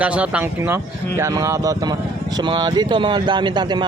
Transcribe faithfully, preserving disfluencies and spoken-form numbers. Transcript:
No, tank, no? Yan, mga about naman. So mga dito, mga dami natin.